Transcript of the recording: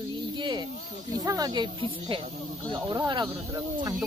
이게 이상하게 비슷해. 그게 어러하라 그러더라고. 장독.